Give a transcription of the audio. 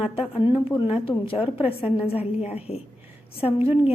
माता अन्नपूर्णा तुमच्यावर प्रसन्न झाली आहे समजून घ्या.